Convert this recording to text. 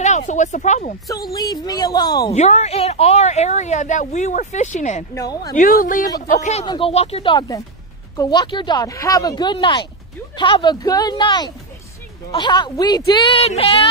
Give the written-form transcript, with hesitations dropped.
Out. So what's the problem? So leave me alone. You're in our area that we were fishing in. No, I'm you leave. Okay, then go walk your dog then. Go walk your dog. Have a good night. Have a good night. We did, ma'am.